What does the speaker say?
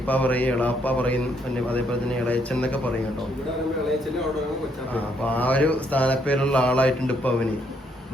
പറയും, എളാപ്പ പറയും, പിന്നെ അതേപോലെ തന്നെ ഇളയച്ചൻ എന്നൊക്കെ പറയും കേട്ടോ. അപ്പൊ ആ ഒരു സ്ഥാനപ്പേരുള്ള ആളായിട്ടുണ്ട് ഇപ്പൊ അവന്.